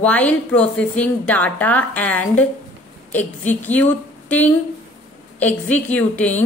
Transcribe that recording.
While processing data and executing.